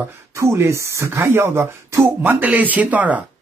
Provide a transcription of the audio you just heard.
သူလည်း စစ်ကိုင်းရောက်သွား၊ သူ မန္တလေးဆင်းသွားတာ။